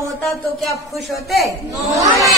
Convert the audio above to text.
होता तो क्या आप खुश होते?